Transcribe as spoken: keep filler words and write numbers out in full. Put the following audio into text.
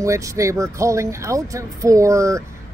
Which they were calling out for.